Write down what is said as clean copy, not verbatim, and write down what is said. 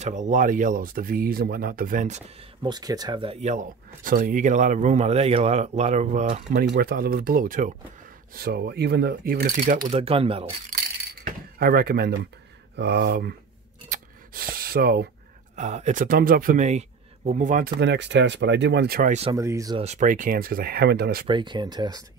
Have a lot of yellows, the V's and whatnot, the vents. Most kits have that yellow. So you get a lot of room out of that. You get a lot of money worth out of the blue too. So even if you got with the gunmetal, I recommend them. It's a thumbs up for me. We'll move on to the next test, but I did want to try some of these spray cans because I haven't done a spray can test.